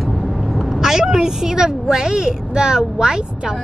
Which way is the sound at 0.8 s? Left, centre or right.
Centre.